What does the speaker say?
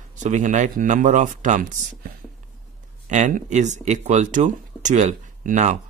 So we can write number of terms n is equal to 12. Now